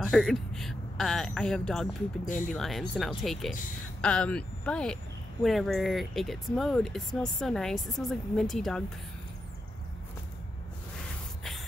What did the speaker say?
Yard. I have dog poop and dandelions, and I'll take it. But whenever it gets mowed, it smells so nice. It smells like minty dog poop.